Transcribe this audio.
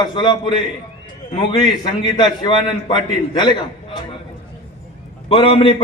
सोलापुरे, मुगळी संगीता शिवानंद पाटील. झाले का? बोरामणी.